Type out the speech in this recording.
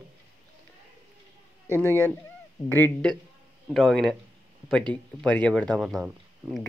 ഇന്ന് ഞാൻ ഗ്രിഡ് ഡ്രോയിങ്ങിനെ പറ്റി പരിചയപ്പെടുത്താൻ വന്നതാണ്.